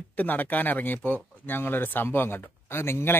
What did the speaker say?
നടക്കാനിറങ്ങിയപ്പോൾ ഞങ്ങളൊരു സംഭവം കണ്ടു. അത് നിങ്ങളെ.